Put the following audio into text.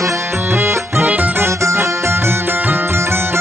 (no speech)